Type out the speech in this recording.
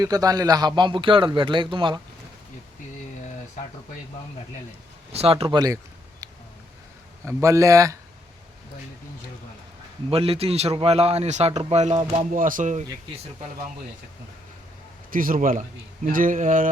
विकत आणलेला हा बांबू केवढ्याला भेटला एक तुम्हाला? एक ते 60 रुपये एक बांबू भेटलेला आहे. 60 रुपयाला एक. बल्ल्या? बल्ले 300 रुपयाला. बल्ली 300 रुपयाला आणि 60 रुपयाला बांबू असं. 31 रुपयाला बांबू याच्यात पण. 30 रुपयाला म्हणजे.